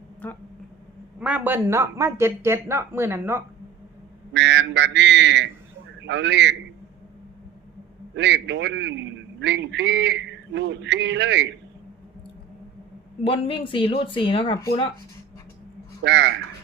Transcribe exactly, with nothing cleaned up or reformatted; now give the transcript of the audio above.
เนาะมาเบิ้ลเนาะมาเจ็ดเจ็ดเนาะมื้อนั้นเนาะ แมนบัดนี้ เอาเลข เลขบนลิงซีลูดซีเลย บนวิ่งสี่รูดสี่เนาะค่ะปูเนาะ จ้า